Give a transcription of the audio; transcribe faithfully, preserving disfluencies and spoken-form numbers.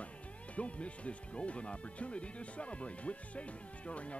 Don't miss this golden opportunity to celebrate with savings during our